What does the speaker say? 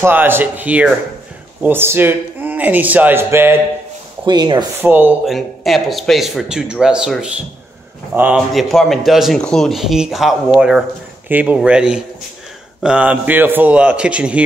Closet here will suit any size bed, queen or full, and ample space for two dressers. The apartment does include heat, hot water, cable ready. Beautiful kitchen here.